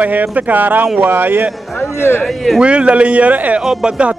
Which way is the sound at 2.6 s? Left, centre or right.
Right.